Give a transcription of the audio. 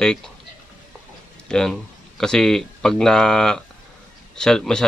Yan. Kasi pag na masyado